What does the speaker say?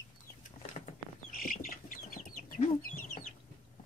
Come on.